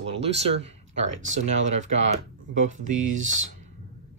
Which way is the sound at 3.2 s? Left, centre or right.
Right.